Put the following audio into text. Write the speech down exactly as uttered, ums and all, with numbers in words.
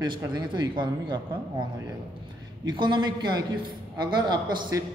Press कर देंगे तो इकोनॉमिक आपका ऑन हो जाएगा। इकोनॉमिक क्या है कि अगर आपका सेट।